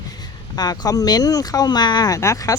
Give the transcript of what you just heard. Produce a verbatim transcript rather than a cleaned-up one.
อาคอมเมนต์เข้ามานะคะ